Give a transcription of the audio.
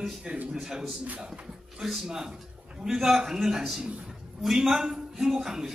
시대를 우리는 살고 있습니다. 그렇지만 우리가 갖는 관심, 우리만 행복한 것이.